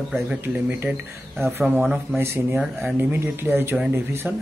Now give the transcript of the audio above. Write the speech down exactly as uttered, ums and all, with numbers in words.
Private Limited uh, from one of my senior, and immediately I joined Evision.